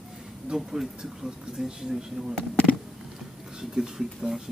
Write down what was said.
Don't put it too close, because then she don't want to eat it. Cause she gets freaked out.